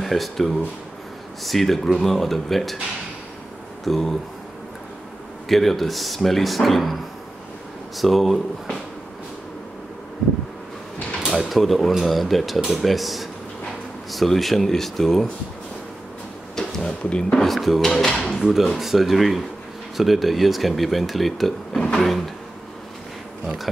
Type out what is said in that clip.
Has to see the groomer or the vet to get rid of the smelly skin. So I told the owner that the best solution is to do the surgery so that the ears can be ventilated and drained.